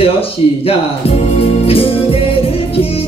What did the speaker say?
시작. 그대를.